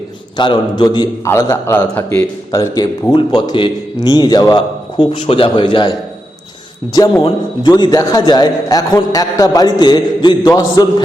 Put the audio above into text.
কারণ যদি আলাদা আলাদা থাকে তাদেরকে ভুল পথে নিয়ে যাওয়া খুব সোজা হয়ে যায়। যেমন যদি দেখা যায় এখন একটা বাড়িতে যদি 10 জন।